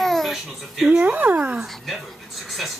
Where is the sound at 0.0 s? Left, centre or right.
Centre.